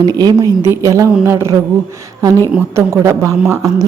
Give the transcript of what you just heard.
ఏమైంది, ఎలా ఉన్నాడు రఘు అని మొత్తం కూడా బామ్మ అందరూ.